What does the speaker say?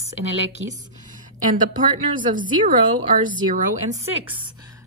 En el X. And the partners of 0 are 0 and 6.